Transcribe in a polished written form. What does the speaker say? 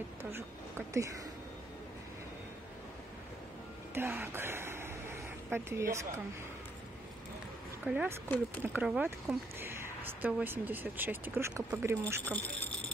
Тоже коты. Так, подвеска. В коляску или на кроватку. 186. Игрушка-погремушка.